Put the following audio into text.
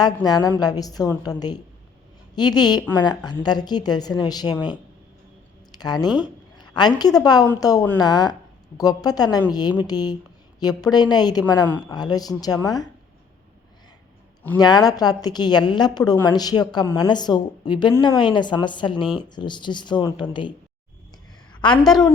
జ్ఞానం లభిస్తూ ఉంటుంది. ఇది మన అందరికీ తెలిసిన విషయమే. కానీ అంకిత భావంతో ఉన్న గొప్పతనం ఏమిటి? ఎప్పుడైనా ఇది మనం ఆలోచించామా? జ్ఞానప్రాప్తికి ఎల్లప్పుడూ మనిషి యొక్క మనసు విభిన్నమైన సమస్యల్ని సృష్టిస్తూ ఉంటుంది. అందరూ.